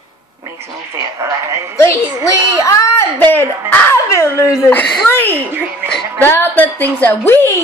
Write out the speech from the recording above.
Makes me feel like lately I've been losing sleep about the things that we